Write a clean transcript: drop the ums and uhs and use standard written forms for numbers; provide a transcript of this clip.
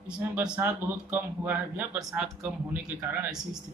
इसमें बरसात बहुत कम हुआ है भैया। बरसात कम होने के कारण ऐसी स्थिति।